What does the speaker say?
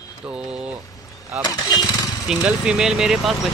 तो अब single female मेरे पास।